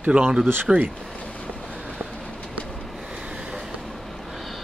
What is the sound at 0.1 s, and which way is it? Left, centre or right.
Speech, right.